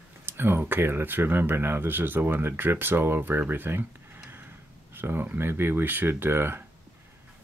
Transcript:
Okay, let's remember now, this is the one that drips all over everything. So maybe we should